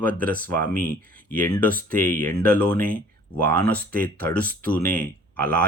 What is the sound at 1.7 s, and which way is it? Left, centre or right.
Speech, right.